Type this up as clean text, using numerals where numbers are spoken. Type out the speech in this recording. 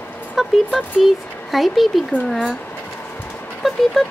Puppy, puppies. Hi, baby girl. Puppy, puppy.